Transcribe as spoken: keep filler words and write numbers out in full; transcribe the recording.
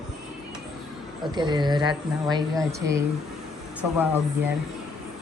અત્યારે રાતના વાગ્યા છે સવા અગિયાર.